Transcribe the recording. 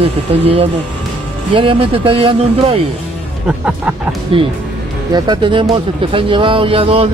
Que están llegando. Diariamente está llegando un droide. Sí. Y acá tenemos, se han llevado ya dos.